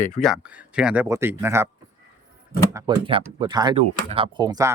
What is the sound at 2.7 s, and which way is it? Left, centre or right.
Speech, centre.